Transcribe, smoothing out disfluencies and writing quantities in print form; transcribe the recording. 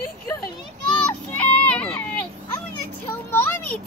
I'm gonna tell Mommy.